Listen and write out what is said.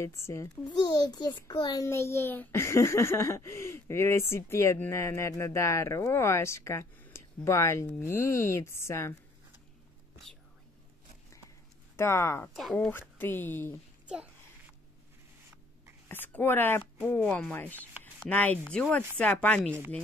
Дети школьные. Велосипедная, наверное, дорожка. Больница. Так, ух ты. Скорая помощь. Найдется помедленнее.